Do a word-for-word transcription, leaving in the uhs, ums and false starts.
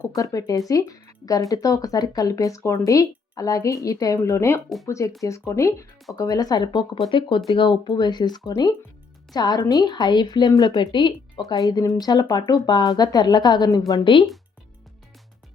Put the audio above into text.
Cooker పెట్టేసి గరిటెతో ఒకసారి కలిపేసుకోండి. అలాగే ఈ టైంలోనే ఉప్పు చెక్ చేసుకొని ఒకవేళ సరిపోకపోతే కొద్దిగా ఉప్పు వేసేసుకొని చారుని హై ఫ్లేమ్లో పెట్టి ఒక ఐదు నిమిషాల పాటు బాగా తెరలకాగనివ్వండి.